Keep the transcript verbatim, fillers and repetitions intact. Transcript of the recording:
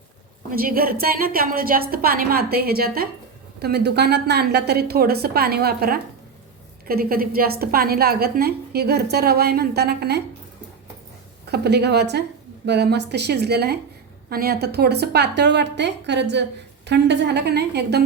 म्हणजे घरचं आहे ना, त्यामुळे जास्त पाणी मारतं आहे ह्याच्यात. तुम्ही दुकानात आणला तरी थोडंसं पाणी वापरा, कधी कधी जास्त पाणी लागत नाही. हे घरचा रवा आहे म्हणताना का नाही खपली गव्हाचा. बघा मस्त शिजलेला आहे आणि आता थोडंसं पातळ वाटतंय, खरंच थंड झालं का नाही एकदम.